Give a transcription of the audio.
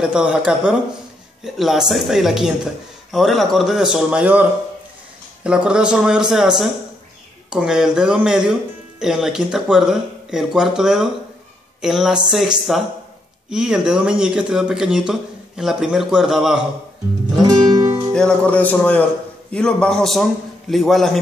Apretados acá, pero la sexta y la quinta. Ahora el acorde de sol mayor. El acorde de sol mayor se hace con el dedo medio en la quinta cuerda, el cuarto dedo en la sexta y el dedo meñique, este dedo pequeñito, en la primera cuerda abajo, ¿verdad? Es el acorde de sol mayor. Y los bajos son igual las mismas.